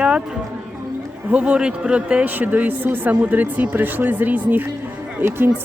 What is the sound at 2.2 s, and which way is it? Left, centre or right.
A man's voice, right.